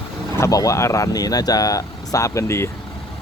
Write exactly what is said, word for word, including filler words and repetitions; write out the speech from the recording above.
ถ้าบอกว่าอารันนี่น่าจะทราบกันดี